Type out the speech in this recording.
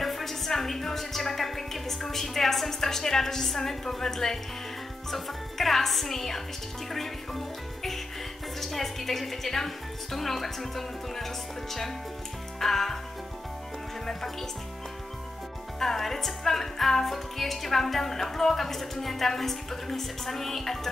Doufám, že se vám líbilo, že třeba cupcakey vyzkoušíte. Já jsem strašně ráda, že se mi povedly. Jsou fakt krásný a ještě v těch růžových obalech. To je strašně hezký, takže teď je dám stuhnout, ať se mi to na to nerozteče. A můžeme pak jíst. A recept vám a fotky ještě vám dám na blog, abyste to měli tam hezky podrobně sepsaný, ať to